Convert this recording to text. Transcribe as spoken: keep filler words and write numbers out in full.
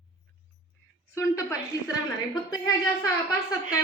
सुंठ पण हीच राहणार आहे. फक्त ह्या ज्या सहा पाच सात काय.